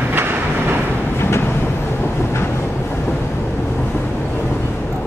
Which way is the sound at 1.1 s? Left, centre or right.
Left.